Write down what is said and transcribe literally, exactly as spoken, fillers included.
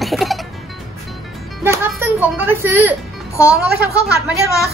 นะครับซึ่งผมก็ไปซื้อของเอาไปทำข้าวผัดมาเรียบร้อยแล้ว